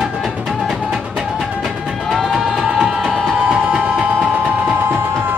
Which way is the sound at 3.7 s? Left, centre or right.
Centre.